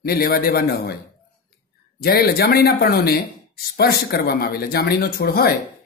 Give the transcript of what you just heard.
લેવા દેવા ન હોય. જ્યારે લજામણીના પર્ણોને સ્પર્શ કરવામાં આવે, લજામણીનો છોડ હોય.